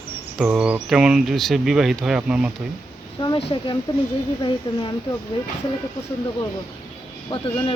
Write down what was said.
তো কেমন যদি সে বিবাহিত হয় আপনার মতোই? সমস্যা কি? আমি তো নিজেই বিবাহিত মেয়ে, আমি কি অবিবাহিত ছেলেকে পছন্দ করব? কতজনের।